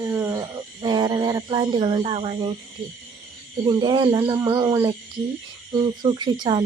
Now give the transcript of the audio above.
വേറെ വേറെ പ്ലാന്റുകൾ ഉണ്ടാവാനായിട്ട്. ഇതിന്റെ ഇല നമ്മൾ ഉണക്കി സൂക്ഷിച്ചാൽ.